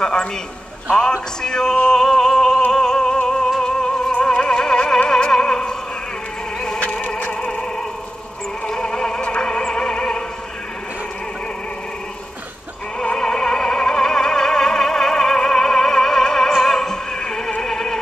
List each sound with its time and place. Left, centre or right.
0.0 s a man's voice: left
1.9 s music: centre
6.8 s a sound: left
8.6 s music: centre
13.0 s opera: centre
17.6 s music: centre